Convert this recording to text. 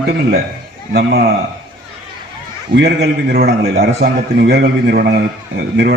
மட்டுமில்லை, நம்ம உயர்கல்வி நிறுவனங்களில், அரசாங்கத்தின் உயர்கல்வி நிறுவனங்களில்.